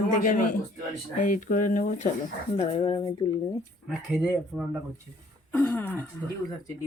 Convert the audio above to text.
থেকে আমি এডিট করে নেবো। চলো দাঁড়া, এবার আমি তুলে নিই। খেয়ে প্রণামটা করছি। ডিউ থাকছে।